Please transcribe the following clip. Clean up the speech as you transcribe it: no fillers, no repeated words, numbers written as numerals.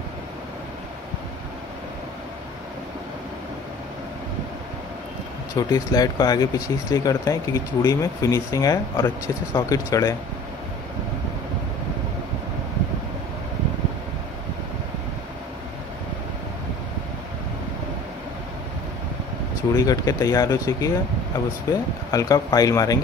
छोटी स्लाइड को आगे पीछे इसलिए करते हैं क्योंकि चूड़ी में फिनिशिंग आए और अच्छे से सॉकेट चढ़े। चूड़ी कट के तैयार हो चुकी है। अब उस पर हल्का फाइल मारेंगे।